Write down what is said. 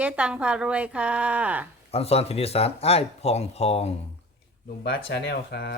จ๊ตังพารวยค่ะ ออนซอนถิ่นอีสานอ้ายพองพอง หนุ่มบาส Channel ครั